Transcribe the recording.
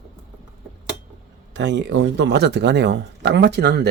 다행히 어느 정도 맞아 들어가네요. 딱 맞진 않는데.